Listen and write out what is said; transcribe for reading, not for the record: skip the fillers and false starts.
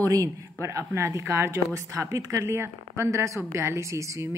पर अपना अधिकार जो वो स्थापित कर लिया। 1542 ईस्वी में।